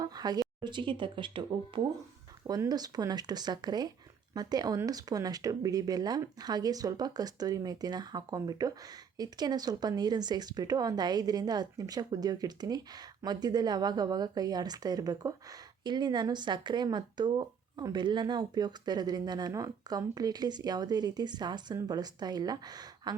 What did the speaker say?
ಹಾಗೆ ರುಚಿಗೆ ತಕ್ಕಷ್ಟು ಉಪ್ಪು, 1 ಸ್ಪೂನಷ್ಟು ಸಕ್ಕರೆ ಮತ್ತು 1 ಸ್ಪೂನಷ್ಟು ಬಿಳಿ ಬೆಲ್ಲ, ಹಾಗೆ ಸ್ವಲ್ಪ ಕಸ್ತೂರಿ ಮೇಥಿನ ಹಾಕ್ಕೊಂಬಿಟ್ಟು ಇದಕ್ಕೆ ಸ್ವಲ್ಪ ನೀರನ್ನು ಸೇರಿಸ್ಬಿಟ್ಟು ಒಂದು 5ರಿಂದ 10 ನಿಮಿಷ ಕುದಿಯೋಕೆ ಇಡ್ತೀನಿ. ಮಧ್ಯದಲ್ಲಿ ಅವಾಗವಾಗ ಕೈ ಆಡಿಸ್ತಾ ಇರಬೇಕು. ಇಲ್ಲಿ ನಾನು ಸಕ್ಕರೆ ಮತ್ತು ಬೆಲ್ಲನ ಉಪಯೋಗಿಸ್ತಾ ಇರೋದ್ರಿಂದ ನಾನು ಕಂಪ್ಲೀಟ್ಲಿ ಯಾವುದೇ ರೀತಿ ಸಾಸನ್ನು ಬಳಸ್ತಾ ಇಲ್ಲ.